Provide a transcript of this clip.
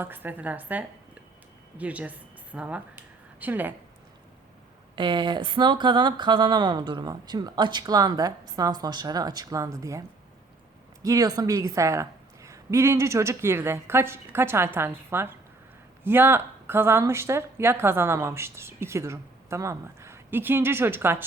Kısmet ederse gireceğiz sınava. Şimdi sınavı kazanıp kazanamama durumu. Şimdi açıklandı. Sınav sonuçları açıklandı diye. Giriyorsun bilgisayara. Birinci çocuk girdi. Kaç alternatif var? Ya kazanmıştır ya kazanamamıştır. İki durum. Tamam mı? İkinci çocuk açtı.